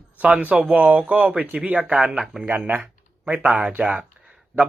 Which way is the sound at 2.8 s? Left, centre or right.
Right.